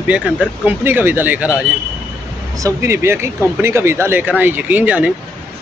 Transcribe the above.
Arabia के अंदर company का वीज़ा लेकर आ जाएँ, सऊदी अरेबिया की कंपनी का वीज़ा लेकर आएँ, यकीन जानें।